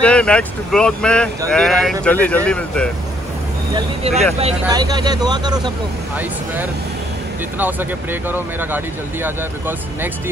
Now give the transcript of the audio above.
Next blog में and जल्दी जल्दी मिलते हैं। जल्दी देवांश भाई की बाइक आ जाए, दुआ करो सब लोग। I swear जितना हो सके प्रे करो मेरा गाड़ी जल्दी आ जाए, because next.